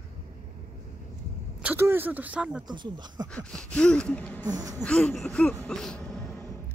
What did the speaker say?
저쪽에서도 싼다 또. 불 쏜다.